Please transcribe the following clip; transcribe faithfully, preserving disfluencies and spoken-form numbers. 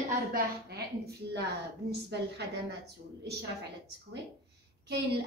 الأرباح بالنسبة للخدمات والاشراف على التكوين كاين.